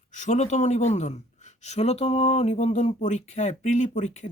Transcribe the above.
16তম নিবন্ধন পরীক্ষায় প্রিলি পরীক্ষা।